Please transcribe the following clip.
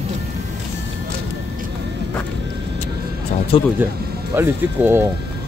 자, 저도 이제 빨리 찍고.